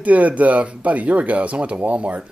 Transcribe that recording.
Did about a year ago, so I went to Walmart.